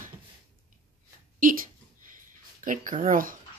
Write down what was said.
Eat. Good girl.